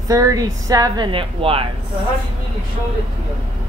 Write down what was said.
37 it was. So how do you mean he showed it to you?